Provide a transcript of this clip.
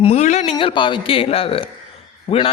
மீள நீங்கள் பாவிக்க இயலாது. வீணாக.